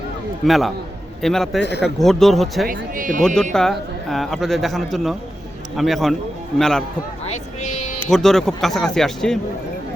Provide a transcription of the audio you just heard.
মেলা। এই মেলাতে একটা ঘোড়দৌড় হচ্ছে। এই ঘোড়দৌড়টা আপনাদের দেখানোর জন্য আমি এখন মেলার খুব ঘোড়দৌড়ের খুব কাছাকাছি আসছি।